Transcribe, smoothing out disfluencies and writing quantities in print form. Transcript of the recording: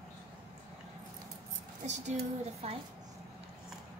Let's do the 5.